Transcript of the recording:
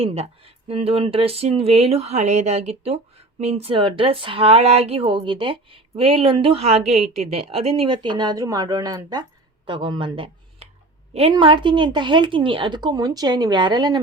ನಂದು ಒಂದು ಡ್ರೆಸ್ಸಿನ Velu ಹಳೇದಾಗಿತ್ತು, means dress ಹಾಳಾಗಿ ಹೋಗಿದೆ, ವೇಲೊಂದು ಹಾಗೆ ಇಟ್ಟಿದ್ದೆ. ಅದನ್ನು ಇವತ್ತೇನಾದರೂ ಮಾಡೋಣ ಅಂತ ತೊಗೊಂಬಂದೆ. ಏನು ಮಾಡ್ತೀನಿ ಅಂತ ಹೇಳ್ತೀನಿ. ಅದಕ್ಕೂ ಮುಂಚೆ ನೀವು ಯಾರೆಲ್ಲ ನಮ್ಮ